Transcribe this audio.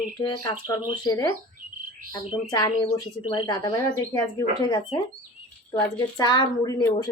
উঠে কাজকর্ম সেরে একদম চা নিয়ে বসেছি। তোমার দাদাভাইও দেখে আজকে উঠে গেছে, তো আজকে চা আর মুড়ি নিয়ে বসে।